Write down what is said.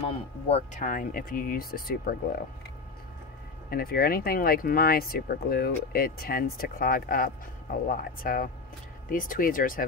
Work time if you use the super glue. And if you're anything like my super glue, it tends to clog up a lot. So these tweezers have